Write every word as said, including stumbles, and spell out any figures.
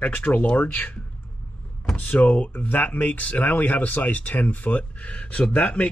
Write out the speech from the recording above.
Extra large. So that makes, and I only have a size ten foot, so that makes